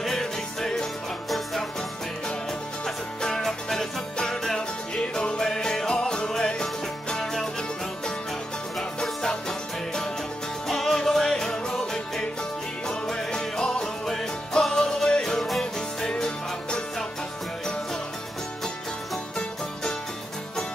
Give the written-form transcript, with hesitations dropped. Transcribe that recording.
Hear me say, bound for South Australia. I shook her up and I shook her down, heave away, all the way. Shook her round and round and round, bound for South Australia. Heave away, a rolling cake, heave away, all the way, all the way, you hear me say, bound for South Australia.